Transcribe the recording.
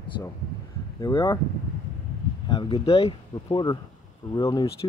So there we are. Have a good day. Reporter for Real News 2.